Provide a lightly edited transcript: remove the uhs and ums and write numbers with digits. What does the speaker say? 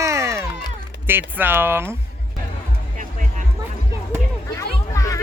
อ 72